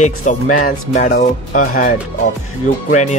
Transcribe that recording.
Takes the men's medal ahead of Ukrainian.